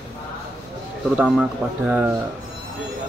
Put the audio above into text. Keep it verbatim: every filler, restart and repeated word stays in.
Terutama kepada.